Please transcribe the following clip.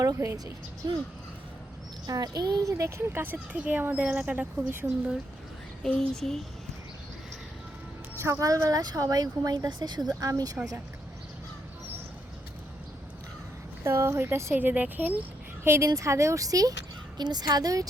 বড় হয়ে যাই। আর এই যে দেখেন কাছের থেকে আমাদের এলাকাটা খুবই সুন্দর। এই যে সকালবেলা সবাই ঘুমাইতেছে, শুধু আমি সজাগ। তো হইতাছে এই যে দেখেন, সেই দিন ছাদে উঠছি, কিন্তু ছাদে।